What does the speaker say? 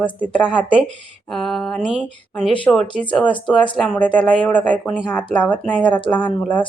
व्यवस्थित राहते आणि म्हणजे शोचीच वस्तू असल्यामुळे त्याला एवढं काही कोणी हात लावत नाही घरात लहान मुलं.